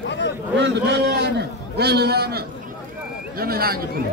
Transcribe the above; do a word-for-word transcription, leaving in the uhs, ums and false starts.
Bo'ldi, bo'ldi, bo'ldi. Yana yangi pul.